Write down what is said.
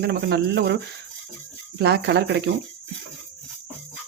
நமக்கு நல்ல ஒரு பிளாக் கலர் கிடைக்கும்.